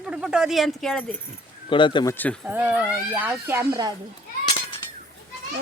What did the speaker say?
ಬಿಟ್ಬಿಟ್ಟು ಹೋದಿ ಅಂತ ಕೇಳಿದೆ. ಕೊಡತ್ತೆ ಮಚ್ಚು. ಯಾವ ಕ್ಯಾಮ್ರಾ ಅದು?